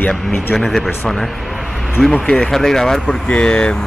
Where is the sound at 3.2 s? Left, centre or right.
Centre.